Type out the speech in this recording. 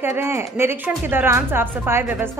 कर रहे हैं। निरीक्षण के दौरान साफ सफाई व्यवस्था।